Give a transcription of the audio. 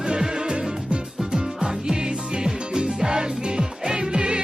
Hangisi güzel mi evli?